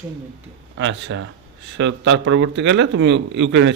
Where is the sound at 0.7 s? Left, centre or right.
Right.